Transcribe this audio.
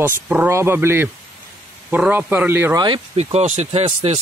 Was probably properly ripe because it has this